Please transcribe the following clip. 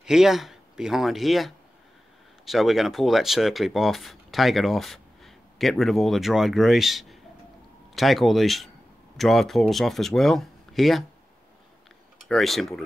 Here, behind here. So we're going to pull that circlip off, take it off, get rid of all the dried grease, take all these drive pawls off as well here. Very simple to